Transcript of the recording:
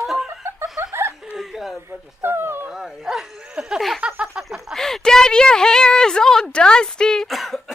I got a bunch of stuff in my eye. Dad, your hair is all dusty.